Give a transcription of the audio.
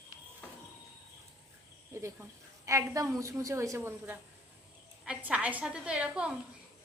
এই দেখুন একদম মুচমুচে হয়েছে বন্ধুরা। আর চায়ের সাথে তো এরকম।